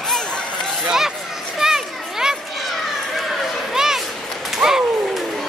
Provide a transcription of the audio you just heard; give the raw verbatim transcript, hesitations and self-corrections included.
Ja.